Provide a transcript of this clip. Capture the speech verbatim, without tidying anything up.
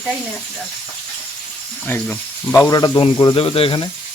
এটাই ন্যাচারাল। একদম। বাবুর একটা দোন করে দেবে তো এখানে।